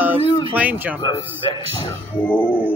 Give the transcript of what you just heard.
Claim jumpers. Perfection.